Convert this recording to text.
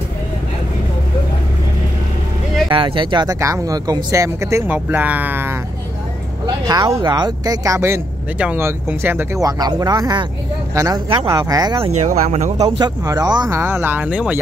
Sẽ cho tất cả mọi người cùng xem cái tiết mục là tháo gỡ cái cabin để cho mọi người cùng xem được cái hoạt động của nó ha. Là nó rất là khỏe, rất là nhiều các bạn, mình không có tốn sức. Hồi đó hả là nếu mà.